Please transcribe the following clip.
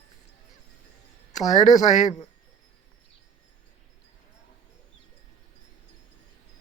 Tayde Saheb.